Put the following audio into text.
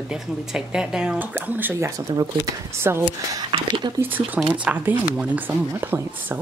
Definitely take that down. Okay, I want to show you guys something real quick. So I picked up these two plants. I've been wanting some more plants. So